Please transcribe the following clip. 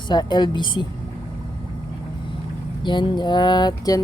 Sa LBC. Yan, at yan.